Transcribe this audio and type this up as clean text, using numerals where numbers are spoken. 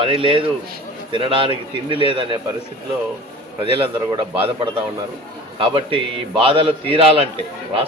పని లేదు, తినడానికి తిండి లేదనే పరిస్థితిలో ప్రజలందరూ కూడా బాధపడతా ఉన్నారు. కాబట్టి ఈ బాధలు తీరాలంటే రాష్ట్ర